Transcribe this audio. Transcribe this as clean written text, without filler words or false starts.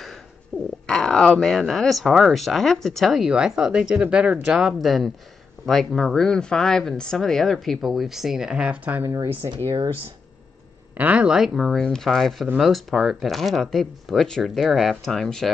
Wow, man, that is harsh. I have to tell you, I thought they did a better job than like Maroon 5 and some of the other people we've seen at halftime in recent years. And I like Maroon 5 for the most part, but I thought they butchered their halftime show.